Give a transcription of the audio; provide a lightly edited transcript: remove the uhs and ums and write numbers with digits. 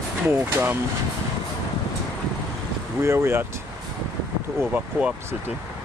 Move from where we at to over Co-op City.